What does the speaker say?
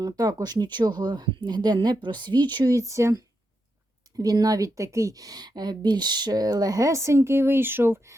Також нічого ніде не просвічується. Він навіть такий більш легесенький вийшов.